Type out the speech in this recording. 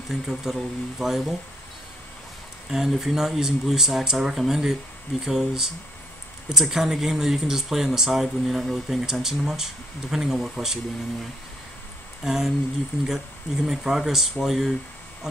Think of that'll be viable. And if you're not using BlueStacks, I recommend it because it's a kind of game that you can just play on the side when you're not really paying attention to much, depending on what quest you're doing anyway. And you can make progress while you're